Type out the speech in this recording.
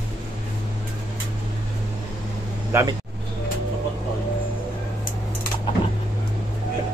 Gamit.